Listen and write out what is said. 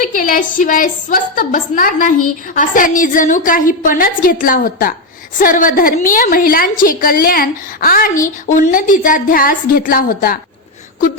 केल्याशिवाय स्वस्थ बसणार नाही असे त्यांनी जणू काही पणच घेतला होता. सर्व धर्मीय महिलांचे कल्याण आणि उन्नतीचा ध्यास घेतला होता.